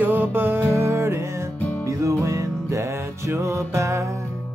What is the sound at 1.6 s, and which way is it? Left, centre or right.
Music, left.